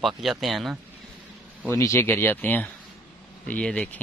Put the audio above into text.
पक जाते हैं ना, वो नीचे गिर जाते हैं। तो ये देखें।